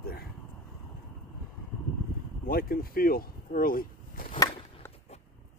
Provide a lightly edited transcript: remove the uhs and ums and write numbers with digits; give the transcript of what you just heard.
There. I'm liking the feel early.